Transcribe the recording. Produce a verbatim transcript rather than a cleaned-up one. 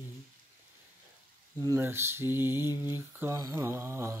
नसीब कहाँ।